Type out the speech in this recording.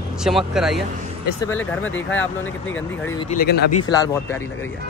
चमक कर आई है। इससे पहले घर में देखा है आप लोगों ने कितनी गंदी खड़ी हुई थी, लेकिन अभी फ़िलहाल बहुत प्यारी लग रही है।